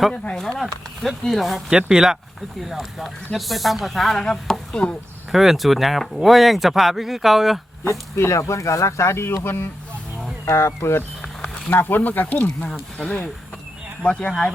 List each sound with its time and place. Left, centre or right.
0.1 s speech: centre
1.7 s speech: centre
2.6 s speech: centre
5.3 s speech: centre
7.9 s speech: left
10.4 s speech: left
11.7 s speech: left
14.0 s speech: centre